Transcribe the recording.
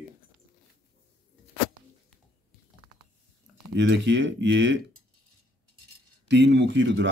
ये देखिए, ये तीन मुखी रुद्राक्ष।